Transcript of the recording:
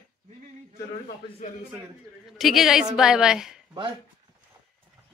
चलो नहीं, पापा जी से गुस्सा करें। ठीक है guys, bye bye. Bye.